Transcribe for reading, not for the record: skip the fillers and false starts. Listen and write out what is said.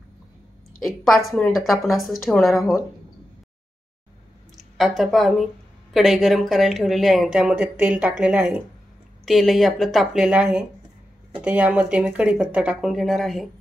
एक 5 मिनिटात आपण असंच ठेवणार आहोत. आता पहा, मी कढई गरम करायला ठेवलेली आहे, त्यामध्ये तेल टाकलेलं आहे. तेलही आपलं तापलेलं आहे. आता यामध्ये मी कढीपत्ता टाकून घेणार आहे.